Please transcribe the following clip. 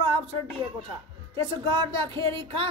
अवसर दिएको छ। त्यसो गर्दाखेरि।